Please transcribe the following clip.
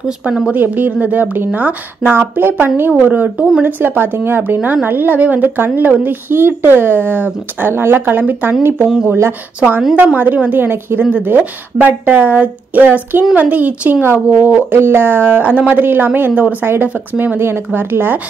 Use பண்ணும்போது எப்படி இருந்தது அப்படின்னா, நான் அப்ளை பண்ணி ஒரு 2 மினிட்ஸில் பார்த்தீங்க அப்படின்னா நல்லாவே வந்து கண்ணில் வந்து ஹீட்டு நல்லா கிளம்பி தண்ணி பொங்கும்ல, ஸோ அந்த மாதிரி வந்து எனக்கு இருந்தது. பட் ஸ்கின் வந்து இச்சிங்காவோ இல்லை அந்த மாதிரி இல்லாமல் எந்த ஒரு சைடு எஃபெக்ட்ஸுமே வந்து எனக்கு வரல.